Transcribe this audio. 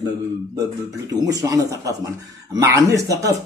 Plutôt مش عندنا ثقافة، معناها ما عندناش ثقافة.